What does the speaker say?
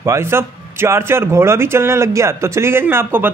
भाई साहब चार चार घोड़ा भी चलने लग गया। तो चलिए गाइस मैं आपको बता